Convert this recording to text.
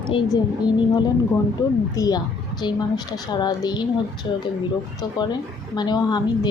এই যে ইনি হলেন ঘন্টুর দিয়া, যেই মানুষটা সারাদিন হচ্ছে ওকে বিরক্ত করে, মানে ও হামি।